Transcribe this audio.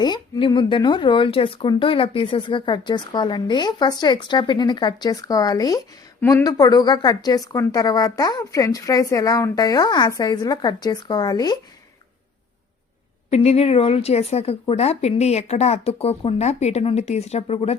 పిండి ముద్దను రోల్ చేసుకుంటూ ఇలా పీసెస్గా కట్ చేసుకోవాలండి. ఫస్ట్ ఎక్స్ట్రా పిండిని కట్ చేసుకోవాలి. ముందు పొడవుగా కట్ చేసుకున్న తర్వాత ఫ్రెంచ్ ఫ్రైస్ ఎలా ఉంటాయో ఆ సైజులో కట్ చేసుకోవాలి. పిండిని రోల్ చేశాక కూడా పిండి ఎక్కడ అతుక్కోకుండా పీట నుండి తీసేటప్పుడు కూడా.